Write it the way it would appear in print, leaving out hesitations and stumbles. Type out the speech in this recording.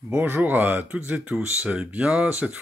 Bonjour à toutes et tous. Eh bien, cette